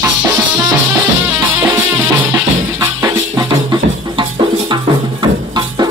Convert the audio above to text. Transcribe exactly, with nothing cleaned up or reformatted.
(no speech)